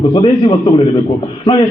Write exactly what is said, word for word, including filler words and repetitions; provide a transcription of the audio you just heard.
ಸ್ವದೇಶಿ ವಸ್ತುಗಳಿರಬೇಕು. ನಾವು.